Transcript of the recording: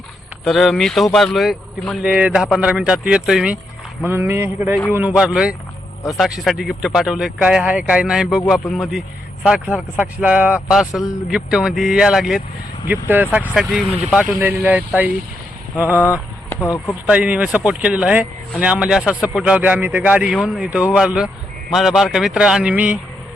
तर मी इथं उभारलोय. ती म्हणले 10-15 मिनिटात येतोय मी, म्हणून मी इकडे येऊन उभारलोय. साक्षीसाठी गिफ्ट पाठवलंय. काय आहे काय नाही बघू आपण. मध्ये सारखं सारखं साक्षीला पार्सल गिफ्टमध्ये या लागलेत. गिफ्ट साक्षीसाठी म्हणजे पाठवून दिलेले आहेत ताई. खूप ताईने सपोर्ट केलेला आहे आणि आम्हाला असा सपोर्ट राहू दे. आम्ही ते गाडी घेऊन इथं उभारलो, माझा बारका मित्र आणि मी.